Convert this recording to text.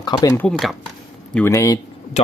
เขาเป็นผู้กำกับอยู่ใน